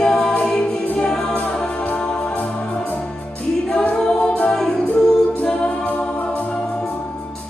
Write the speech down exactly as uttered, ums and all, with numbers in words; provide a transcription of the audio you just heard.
И меня, и дорогою трудно.